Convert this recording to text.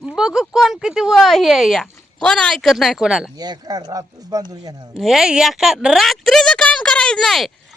बघू कोण किती हे या, कोण ऐकत नाही कोणाला. एका रातच बांधून घेणार. हे एका रात्रीचं काम करायचं नाही.